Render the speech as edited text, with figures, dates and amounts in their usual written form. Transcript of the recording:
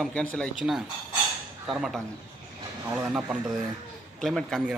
Cancel ஆயிடுச்சுன்னா தரமாட்டாங்க. அவ்வளோதான், என்ன பண்ணுறது? கிளைமேட் காமிக்கிறேன்.